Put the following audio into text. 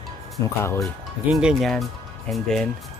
Ng kahoy. Naging ganyan, and then